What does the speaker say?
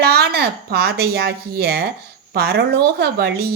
பாதையாகிய பரலோக வழி.